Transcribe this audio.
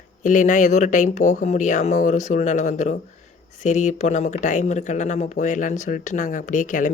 இல்லைன்னா ஏதோ ஒரு டைம் போக முடியாமல் ஒரு சூழ்நிலை வந்துடும். சரி, இப்போ நமக்கு டைம் இருக்கெல்லாம் நம்ம போயிடலான்னு சொல்லிட்டு நாங்கள் அப்படியே கிளம்பி.